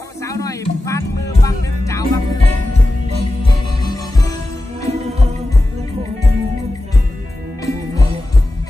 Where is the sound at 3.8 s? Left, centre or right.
Centre.